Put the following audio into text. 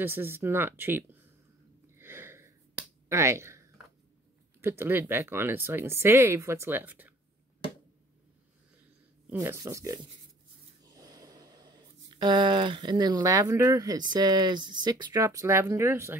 This is not cheap. Alright. Put the lid back on it so I can save what's left. That smells good. And then lavender. It says 6 drops lavender. So